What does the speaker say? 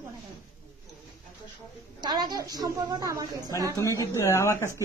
তার আগে সম্পর্কটা আমার হয়েছে। মানে তুমি কি আমার কাছে?